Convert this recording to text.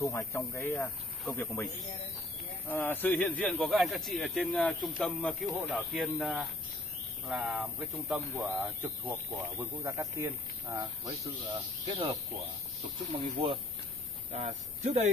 Thu hoạch trong cái công việc của mình. Sự hiện diện của các anh các chị ở trên trung tâm cứu hộ đảo Tiên là một cái trung tâm của trực thuộc của Vườn Quốc gia Cát Tiên, với sự kết hợp của tổ chức Monkey World. Trước đây.